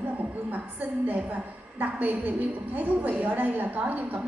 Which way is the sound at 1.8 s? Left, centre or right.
Right.